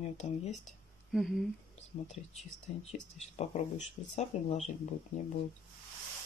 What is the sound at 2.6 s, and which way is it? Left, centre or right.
Speech, left.